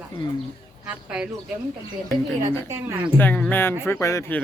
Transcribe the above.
หัดไปลูกเดี๋ยวมันก็เป็น พี่เราจะแต่งหน้า แต่งแม่นฝึกไปแต่พี้